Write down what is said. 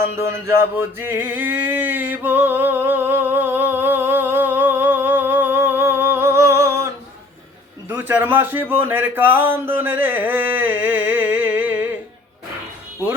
কান্দন যাব জীব, দু চার মাসি বোনের কান্দন রে।